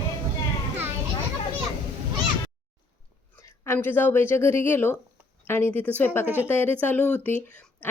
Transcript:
आमच्या जाऊबाईच्या घरी गेलो आणि तिथं स्वयंपाकाची तयारी चालू होती.